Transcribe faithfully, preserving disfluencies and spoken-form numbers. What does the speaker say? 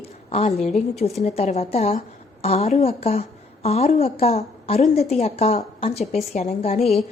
ఆ లేడీని చూసిన తర్వాత ఆరు అక్క, ఆరు అక్క, అరుంధతి అక్క అని చెప్పేసి అనగానే.